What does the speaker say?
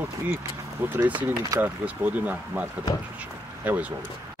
I potpredsjednika gospodina Marka Dražića. Evo, izvolite.